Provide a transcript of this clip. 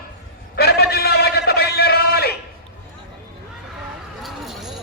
కడప జిల్లా బాధ్యత బయలుదేరి రావాలి.